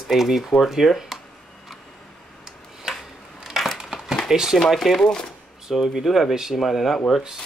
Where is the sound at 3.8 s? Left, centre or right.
Right.